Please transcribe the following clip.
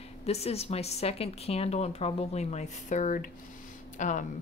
This is my second candle and probably my third.